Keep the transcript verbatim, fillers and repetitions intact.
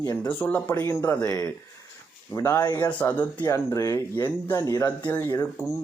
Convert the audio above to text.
என்று சொல்லப்படுகின்றது. விநாயகர் சதுர்த்தி அன்று எந்த நிறத்தில் இருக்கும்?